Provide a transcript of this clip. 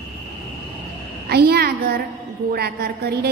અહીંયા આગળ ગોળાકાર કરી.